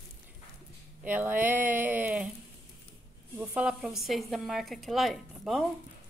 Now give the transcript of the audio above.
Ela é... Vou falar pra vocês da marca que ela é, tá bom?